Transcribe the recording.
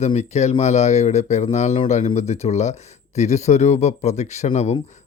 Mikhail മാലാഖയുടെ പെരുന്നാളിനോടനുബന്ധിച്ചുള്ള തിരുസ്വരൂപ പ്രദക്ഷിണവും.